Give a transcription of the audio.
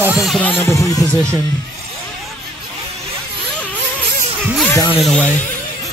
In from that number 3 position. He is down and away.